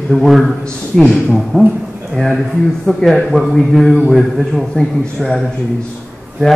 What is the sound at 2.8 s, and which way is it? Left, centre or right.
A man's voice, centre.